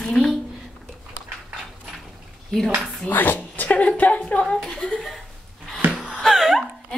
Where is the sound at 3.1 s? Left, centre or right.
Left.